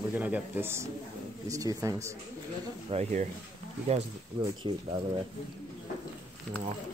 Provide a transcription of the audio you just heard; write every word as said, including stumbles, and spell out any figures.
We're gonna get this, these two things right here. You guys are really cute, by the way. Aw.